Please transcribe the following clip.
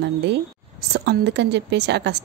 So అందుకని చెప్పేసి ఆ కష్టం.